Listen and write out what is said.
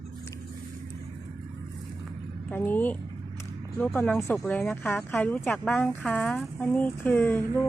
ตอนนี้ ลูกกำลังสุกเลยนะคะ ใครรู้จักบ้างคะว่านี่คือลูก